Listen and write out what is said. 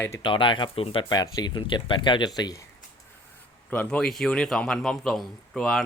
ติดต่อได้ครับ 0884078974 ส่วนพวก EQ นี่2,000 พร้อมส่งตัว